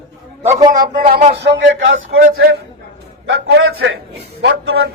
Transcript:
তখন আপনারা আমার সঙ্গে কাজ করেছেন বা করেছে বর্তমান।